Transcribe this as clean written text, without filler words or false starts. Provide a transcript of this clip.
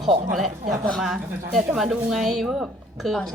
ของเขาแหละอยากจะมาดูไงว่าแบบคือ